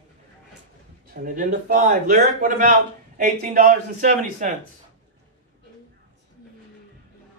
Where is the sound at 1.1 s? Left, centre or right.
Right.